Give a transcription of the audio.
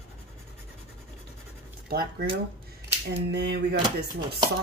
Black grill. And then we got this little